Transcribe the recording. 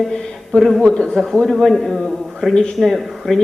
Перевод захворювань в хронічне.